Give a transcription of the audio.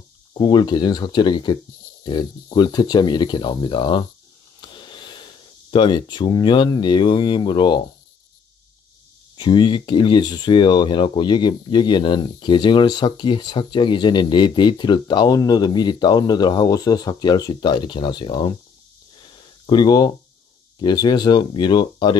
구글 계정 삭제를 이렇게 그걸 터치하면 이렇게 나옵니다. 그 다음에 중요한 내용이므로 주의 깊게 읽어주세요 해놓고 여기에는 계정을 삭제하기 전에 내 데이터를 미리 다운로드를 하고서 삭제할 수 있다 이렇게 해놨어요. 그리고 계속해서 위로 아래.